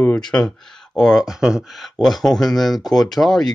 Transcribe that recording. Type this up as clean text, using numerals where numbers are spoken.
Or well, and then Qatar, you